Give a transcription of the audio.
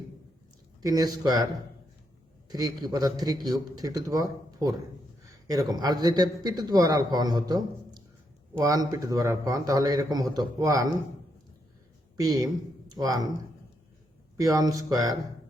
তিন square, three cube, অর্থাৎ three cube, three to the power four, এরকম। আর যদি এটা p to the power alpha one হতো, one p to the power alpha one, তাহলে এরকম হতো one p one p one square।